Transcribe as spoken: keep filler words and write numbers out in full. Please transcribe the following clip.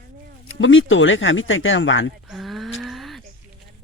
บ่มีตัวเลยค่ะมีแต่แต่น้ำหวาน ปาด